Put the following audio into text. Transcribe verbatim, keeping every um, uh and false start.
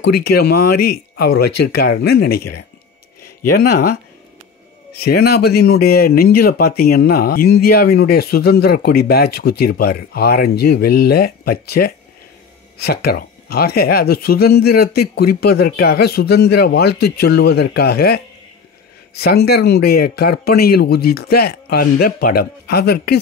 குறிக்கிற மாதிரி அவர் வச்சிருக்காருன்னு நினைக்கிறேன். ஏன்னா சேனாபதியினுடைய நெஞ்சில் பார்த்தீங்கன்னா இந்தியாவினுடைய சுதந்திர கொடி பேட்ச் குத்திருப்பார். ஆரஞ்சு, வெள்ளை, பச்சை, சக்கரம். ஆக அது சுதந்திரத்தை குறிப்பதற்காக, சுதந்திர வாழ்த்து சொல்லுவதற்காக சங்கரனுடைய கற்பனையில் உதித்த அந்த படம். அதற்கு